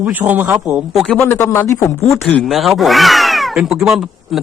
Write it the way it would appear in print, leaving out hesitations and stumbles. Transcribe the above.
คุณผู้ชมครับผมโปเกมอนในตำนานที่ผมพูดถึงนะครับผมเป็นโปเกมอนใน